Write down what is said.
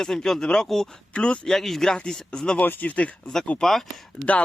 2025 roku, plus jakiś gratis z nowości w tych zakupach.